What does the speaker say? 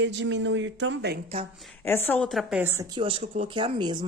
Diminuir também, tá? Essa outra peça aqui, eu acho que eu coloquei a mesma.